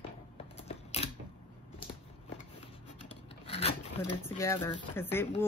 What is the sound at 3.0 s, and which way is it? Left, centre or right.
Speech, centre.